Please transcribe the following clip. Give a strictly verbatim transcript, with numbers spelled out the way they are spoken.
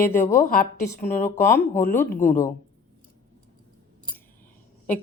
দেবো হাফ টিস্পুনেরও কম হলুদ গুঁড়ো।